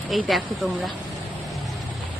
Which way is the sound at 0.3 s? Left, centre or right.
Centre.